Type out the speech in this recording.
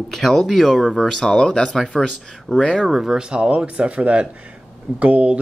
Keldeo reverse holo. That's my first rare reverse holo, except for that gold